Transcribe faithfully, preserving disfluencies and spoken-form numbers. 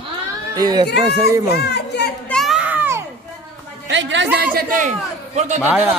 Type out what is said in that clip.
Y después seguimos. ¡Ey, gracias, H T! Por Vaya.